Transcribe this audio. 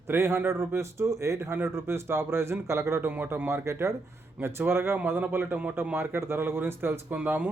₹300 to ₹800 top price in Kalakada tomato market yard. ఇంకా చివరగా Madanapalle tomato market ధరల గురించి తెలుసుకుందాము.